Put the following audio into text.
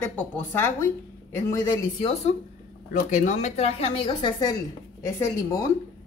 De poposawi, es muy delicioso. Lo que no me traje, amigos, es el limón.